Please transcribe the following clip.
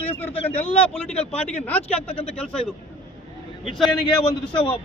ದೇಶದಲ್ಲಿರ್ತಕ್ಕಂಥ ಎಲ್ಲ ಪೊಲಿಟಿಕಲ್ ಪಾರ್ಟಿಗೆ ನಾಚಿಕೆ ಆಗ್ತಕ್ಕಂಥ ಕೆಲಸ ಇದು. ಇಟ್ಸ್ ಏನಿಗೆ ಒಂದು ದಿವಸ.